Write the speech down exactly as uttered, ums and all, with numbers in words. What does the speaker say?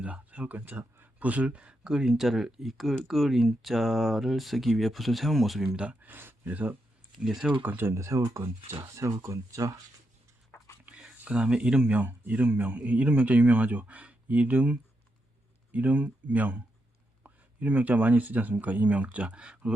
세울 건자. 붓을 끌 인자를 이 끌, 끌 인자를 쓰기 위해 붓을 세운 모습입니다. 그래서 이게 세울 건자입니다. 세울 건자, 세울 건자. 그 다음에 이름명, 이름명, 이름명자 유명하죠. 이름, 이름명, 이름명자 많이 쓰지 않습니까? 이명자. 그리고